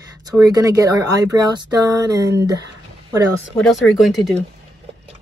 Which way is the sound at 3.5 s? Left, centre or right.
Centre.